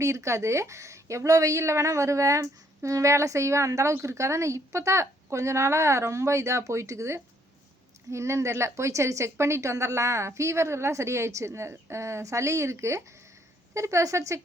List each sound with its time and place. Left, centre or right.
0.0 s a woman's voice: right